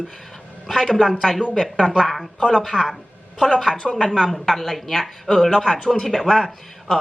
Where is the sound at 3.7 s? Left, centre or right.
Left.